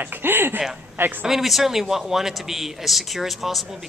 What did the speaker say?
Yeah. Excellent. I mean, we certainly want it to be as secure as possible.